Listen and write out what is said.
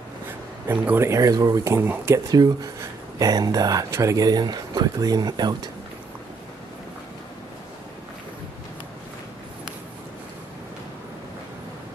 And go to areas where we can get through and try to get in quickly and out.